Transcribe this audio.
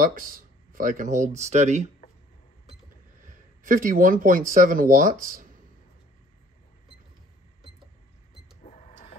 Lux, if I can hold steady. 51.7 watts.